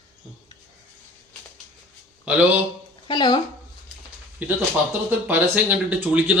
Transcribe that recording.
Hello. Hello. ഇന്നത്തെ പത്രത്തിൽ പരസ്യം കണ്ടിട്ട് ചുളിക്കുന്ന.